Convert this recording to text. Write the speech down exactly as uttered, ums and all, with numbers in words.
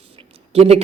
Kine.